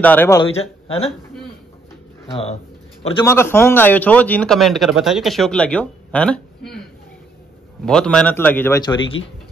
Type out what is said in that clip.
दारे वालो ही है ना। हाँ, और जो माँ का सॉन्ग आयो छो जिन कमेंट कर बता जो शौक लग्यो है ना। बहुत मेहनत लगी जो भाई छोरी की।